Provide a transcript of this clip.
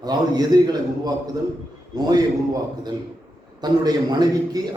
அதாவது எதிரிகளை உருவாக்குதல், நோயை உருவாக்குதல், தன்னுடைய மனைவிக்கு.